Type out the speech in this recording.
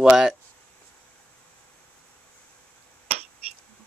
What?